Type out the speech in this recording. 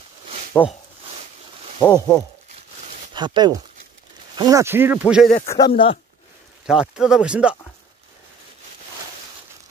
어허. 다 빼고. 항상 주위를 보셔야 돼. 큰일 납니다. 자, 뜯어보겠습니다.